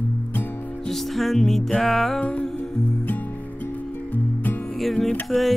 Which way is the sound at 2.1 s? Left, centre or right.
Left.